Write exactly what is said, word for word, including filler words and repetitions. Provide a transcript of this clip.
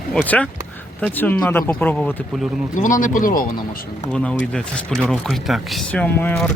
Оця? Та цю треба попробувати полірнути. Ну, вона не полірована машина. Вона уйде, це з поліровкою. Так, сьомий.